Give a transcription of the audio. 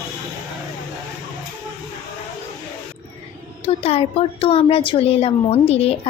তো তারপর তো আমরা চলে এলাম মন্দিরে।